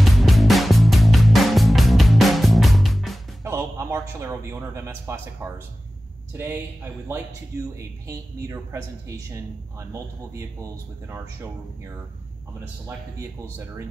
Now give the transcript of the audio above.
Hello, I'm Mark Chalero, the owner of MS Classic Cars. Today, I would like to do a paint meter presentation on multiple vehicles within our showroom here. I'm going to select the vehicles that are in